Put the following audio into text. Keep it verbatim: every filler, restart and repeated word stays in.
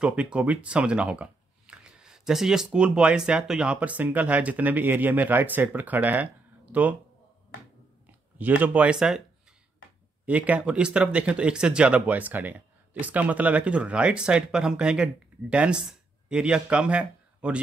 Topic को भी समझना होगा। जैसे ये स्कूल बॉयज़ है तो यहाँ पर सिंगल है, जितने भी एरिया में राइट साइड पर खड़ा है, तो ये जो बॉयज़ है एक है, और इस तरफ देखें तो एक से ज़्यादा बॉयज़ खड़े हैं। तो इसका मतलब है कि जो राइट साइड पर हम कहेंगे डेंस एरिया कम है और।